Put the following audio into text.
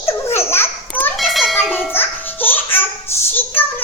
तुम्हाला कोण कसं काढायचं हे आज शिकवणार.